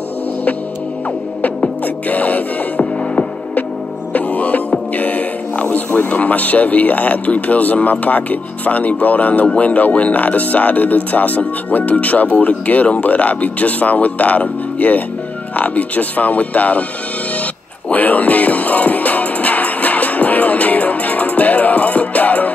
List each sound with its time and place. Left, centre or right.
1.4 s music: left
5.9 s speech: left
17.8 s music: left